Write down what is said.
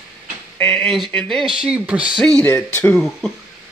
And then she proceeded to.